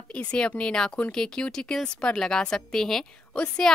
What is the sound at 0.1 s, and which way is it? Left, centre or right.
A woman's voice, centre.